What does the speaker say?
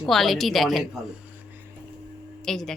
Quality দেখেন। অনেক ভালো। এই যে দেখেন।